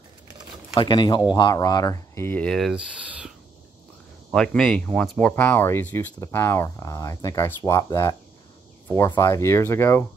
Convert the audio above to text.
Like any old hot rodder, he is like me, wants more power. He's used to the power. I think I swapped that 4 or 5 years ago.